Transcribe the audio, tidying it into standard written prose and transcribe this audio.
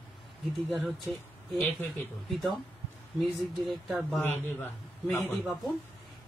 গীতিকার হচ্ছে Pritam, music director বা মেহেদী বাপন।